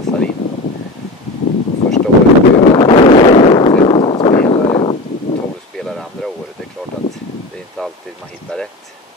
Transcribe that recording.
Passar in då. Första året var jag 13 spelare, 12 spelare andra året. Det är klart att det är inte alltid man hittar rätt.